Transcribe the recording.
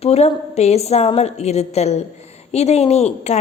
புறம் பேசாமல் இருத்தல். இதை நீ